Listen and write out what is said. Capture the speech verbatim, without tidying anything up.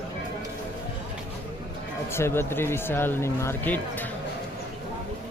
આ છે બદ્રી વિશાલની માર્કેટ.